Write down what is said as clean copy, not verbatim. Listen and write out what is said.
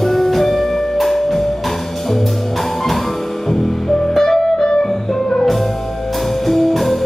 (no speech)